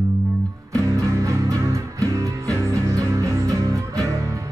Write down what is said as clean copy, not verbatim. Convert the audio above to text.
(no speech)